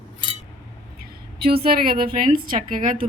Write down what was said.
చూసారు కదా ఫ్రెండ్స్, చక్కగా.